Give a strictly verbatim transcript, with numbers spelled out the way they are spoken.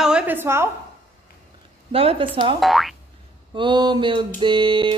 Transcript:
Dá oi, pessoal. Dá oi, pessoal. Oh, meu Deus.